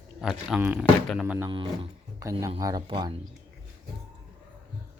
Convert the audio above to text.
At ang ito naman ang kanyang harapan.